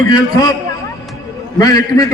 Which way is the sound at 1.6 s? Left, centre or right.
Centre.